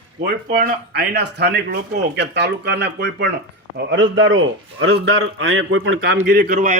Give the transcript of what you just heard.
કોઈ પણ અહીંના સ્થાનિક લોકો કે તાલુકાના કોઈ પણ અરજદાર અહીંયા કોઈ પણ કામગીરી કરવા.